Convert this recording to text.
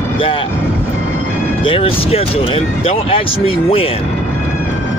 That there is scheduled, and don't ask me when.